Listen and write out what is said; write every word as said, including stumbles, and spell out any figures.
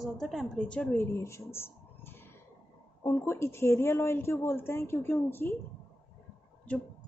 Of the temperature variations. उनको ethereal oil क्यों बोलते हैं? क्योंकि उनकी जो।